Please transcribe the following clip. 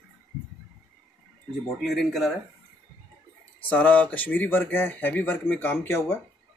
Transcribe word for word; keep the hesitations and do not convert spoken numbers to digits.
ये bottle green colour है, सारा कश्मीरी वर्क है, हैवी वर्क में काम किया हुआ है।